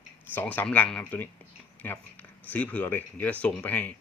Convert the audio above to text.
2-3 ลังนะครับตัวนี้ นะครับซื้อเผื่อเลยผมจะได้ส่งไปให้